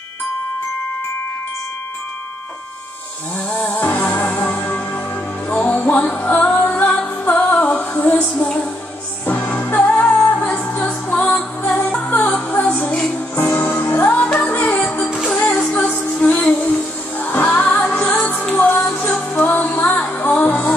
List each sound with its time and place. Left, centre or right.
3.4 s music: left
9.2 s music: left
9.5 s music: left
12.9 s music: centre
13.4 s music: left
18.9 s music: centre
19.5 s music: left